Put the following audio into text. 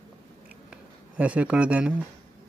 ऐसे कर देना है।